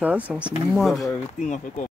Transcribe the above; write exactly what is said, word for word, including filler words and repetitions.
That's mad. Everything have to come.